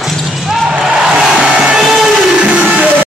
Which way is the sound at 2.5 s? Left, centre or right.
Right.